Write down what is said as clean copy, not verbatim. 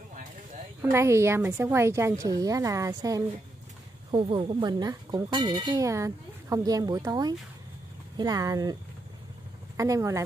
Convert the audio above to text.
Hôm nay thì mình sẽ quay cho anh chị là xem khu vườn của mình á, cũng có những cái không gian buổi tối. Thì là anh em ngồi lại.